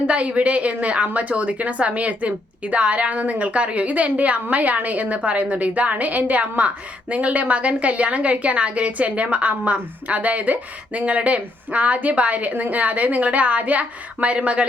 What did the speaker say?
എന്താ ഇവിടെ എന്ന് അമ്മ ചോദിക്കുന്ന സമയത്ത് ഇതാരാണെന്ന് നിങ്ങൾക്കറിയോ? ഇത് എന്റെ അമ്മയാണ് എന്ന് പറയുന്നുണ്ട്. ഇതാണ് എന്റെ അമ്മ, നിങ്ങളുടെ മകൻ കല്യാണം കഴിക്കാൻ ആഗ്രഹിച്ച എന്റെ അമ്മ, അതായത് നിങ്ങളുടെ ആദ്യ ഭാര്യ, അതായത് നിങ്ങളുടെ ആദ്യ മരുമകൾ.